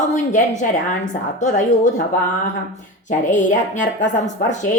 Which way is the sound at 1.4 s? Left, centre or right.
Left.